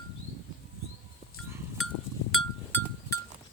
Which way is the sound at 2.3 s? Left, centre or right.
Centre.